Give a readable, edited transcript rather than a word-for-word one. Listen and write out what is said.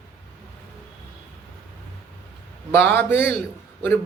Babel ഒരു